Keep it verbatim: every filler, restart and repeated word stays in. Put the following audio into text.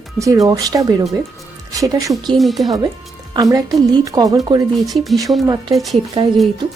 যে রসটা বেরোবে সেটা শুকিয়ে নিতে হবে। আমরা একটা লিড কভার করে দিয়েছি, ভীষণ মাত্রায় ছিটকায় যেহেতু।